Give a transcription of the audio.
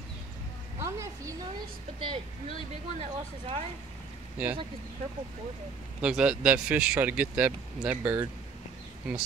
I don't know if you noticed, but that really big one that lost his eye has like this purple forehead. Look, that fish tried to get that bird.